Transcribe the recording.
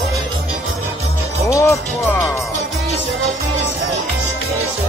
Опа!